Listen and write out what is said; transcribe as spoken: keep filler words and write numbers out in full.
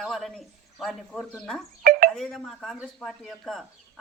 రావాలని వారిని కోరుతున్నా. అదేవిధంగా మా కాంగ్రెస్ పార్టీ యొక్క.